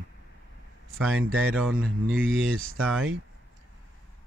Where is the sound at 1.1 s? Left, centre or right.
Right.